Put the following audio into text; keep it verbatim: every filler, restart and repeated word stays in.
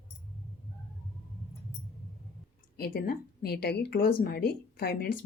ಇದನ್ನು ನೀಟಾಗಿ ಕ್ಲೋಸ್ ಮಾಡಿ ಫೈವ್ ಮಿನಿಟ್ಸ್.